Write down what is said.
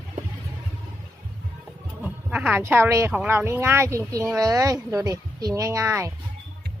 อาหารชาวเลของเรานี่ง่ายจริง ๆ เลย ดูดิ กินง่าย ๆ